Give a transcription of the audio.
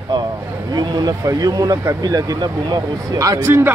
Ah, yo mona Kabila akenda boma Rossy. Atinda.